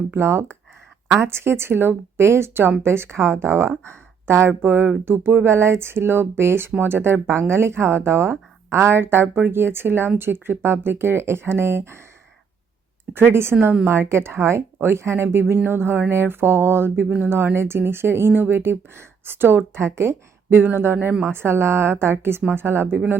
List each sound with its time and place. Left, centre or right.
0.1 s speech: right
13.3 s speech: right
20.5 s speech: right